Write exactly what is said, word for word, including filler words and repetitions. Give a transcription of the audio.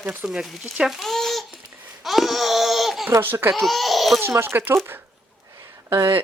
W sumie, jak widzicie. Proszę, ketchup. Potrzymasz ketchup?